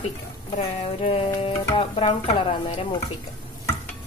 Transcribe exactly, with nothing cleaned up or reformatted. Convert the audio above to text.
ഒരു ബ്രൗൺ കളറാകുന്ന വരെ മൂപ്പിക്കാം.